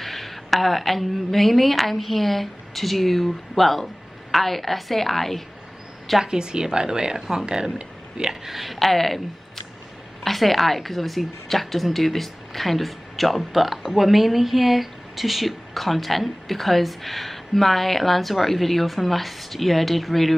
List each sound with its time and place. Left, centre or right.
0.0 s speech: centre
6.2 s a woman's voice: right
8.5 s a woman's voice: centre
8.7 s speech: centre